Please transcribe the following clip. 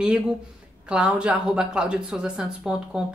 Claudia@claudiadesouzasantos.com.